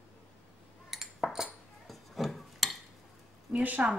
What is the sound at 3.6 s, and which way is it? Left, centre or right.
Speech, right.